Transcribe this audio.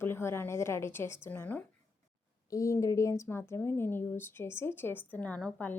పులిహోర అనేది రెడీ చేస్తున్నాను. ఈ ఇంగ్రీడియంట్స్ మాత్రమే నేను యూజ్ చేసి చేస్తున్నాను.